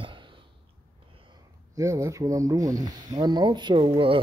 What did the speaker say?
Yeah, that's what I'm doing. I'm also